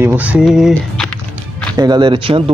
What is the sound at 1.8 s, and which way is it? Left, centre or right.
Speech, centre.